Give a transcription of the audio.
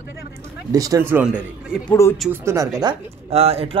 డిస్టెన్స్లో ఉండేది. ఇప్పుడు చూస్తున్నారు కదా ఎట్లా.